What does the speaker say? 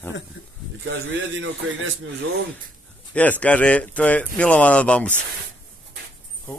I kažu jedino kojeg ne smiju zovnut. Jes, kaže, to je Milovan od bambusa.